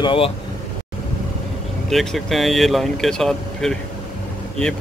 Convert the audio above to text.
अलावा देख सकते हैं ये लाइन के साथ फिर ये।